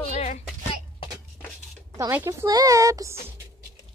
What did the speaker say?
There. Don't make your flips.